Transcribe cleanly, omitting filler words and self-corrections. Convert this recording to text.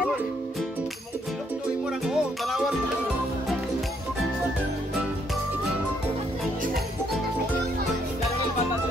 Imong gilok do imo rang oh, tanawan.